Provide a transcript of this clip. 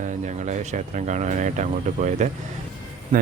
ഞങ്ങൾ ക്ഷേത്രം കാണാനായിട്ട് അങ്ങോട്ട് പോയത്.